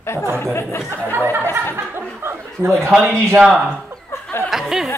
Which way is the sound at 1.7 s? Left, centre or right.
Right.